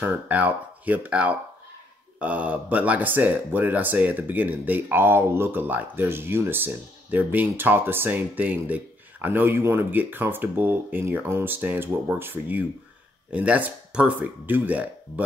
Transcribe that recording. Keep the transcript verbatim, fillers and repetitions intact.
Turned out, hip out. Uh, but like I said, what did I say at the beginning? They all look alike. There's unison. They're being taught the same thing. They, I know you want to get comfortable in your own stance, what works for you. And that's perfect. Do that. But